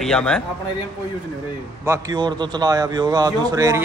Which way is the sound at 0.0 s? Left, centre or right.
Centre.